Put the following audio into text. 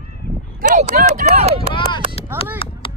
Go, go, go!